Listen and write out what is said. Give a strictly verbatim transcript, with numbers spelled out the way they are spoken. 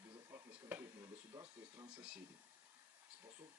Безопасность конкретного государства и стран-соседей. Способ.